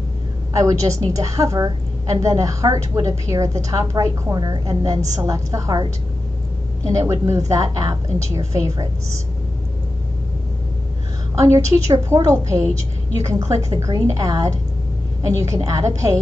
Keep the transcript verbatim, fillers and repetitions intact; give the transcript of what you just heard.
I would just need to hover, and then a heart would appear at the top right corner, and then select the heart, and it would move that app into your favorites. On your teacher portal page, you can click the green add, and you can add a page.